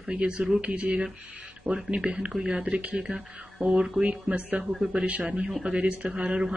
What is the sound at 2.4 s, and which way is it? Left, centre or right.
Speech, right.